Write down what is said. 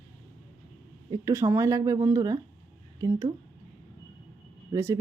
একটু সময় লাগবে বন্ধুরা, কিন্তু রেসিপি।